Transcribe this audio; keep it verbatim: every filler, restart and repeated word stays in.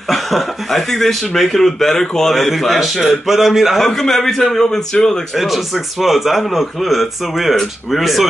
I think they should make it with better quality I think plastic. They should. But I mean, I how come every time we open cereal it explodes? It just explodes. I have no clue. That's so weird. We were so